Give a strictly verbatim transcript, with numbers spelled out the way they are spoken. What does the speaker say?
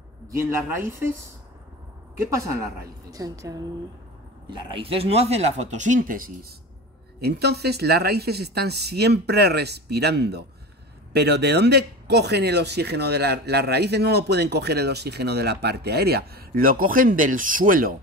¿Y en las raíces? ¿Qué pasa en las raíces? Chan, chan. Las raíces no hacen la fotosíntesis. Entonces las raíces están siempre respirando. Pero ¿de dónde cogen el oxígeno de la, las raíces? No lo pueden coger el oxígeno de la parte aérea, lo cogen del suelo.